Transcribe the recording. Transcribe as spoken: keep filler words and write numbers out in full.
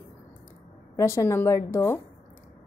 प्रश्न नंबर दो।